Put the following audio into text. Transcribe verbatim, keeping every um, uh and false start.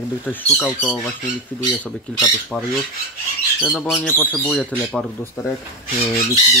Jakby ktoś szukał, to właśnie likwiduję sobie kilka tych par już, no bo nie potrzebuję tyle par do sterek. Likwiduję.